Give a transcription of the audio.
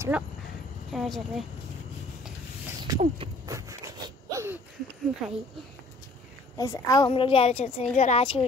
चलो चलो चलो भाई, बस अब हम लोग जा रहे हैं छत से नीचे। और आज की।